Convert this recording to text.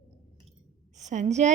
సంధ్య.